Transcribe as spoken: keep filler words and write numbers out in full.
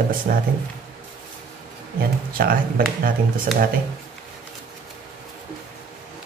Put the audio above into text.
Labas natin. Yan. Tsaka, ibalik natin to sa dati.